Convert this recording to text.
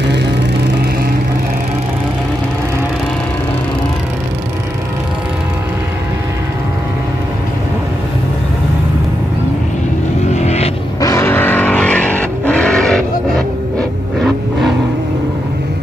(no speech)